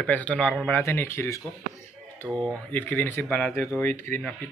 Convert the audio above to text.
पैसे तो नॉर्मल बनाते नहीं खीर इसको, तो ईद के दिन सिर्फ बनाते, तो ईद के दिन।